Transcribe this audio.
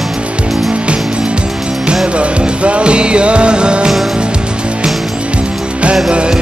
Väliä.